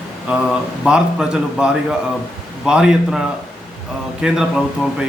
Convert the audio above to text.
భారత ప్రజలు భారీ ఎత్తున కేంద్ర ప్రభుత్వంపై.